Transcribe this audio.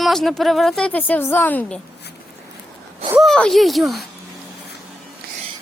Можна превратитися в зомбі. Ой-ой-ой.